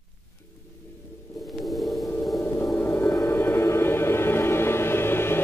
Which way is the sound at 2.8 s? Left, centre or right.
Left.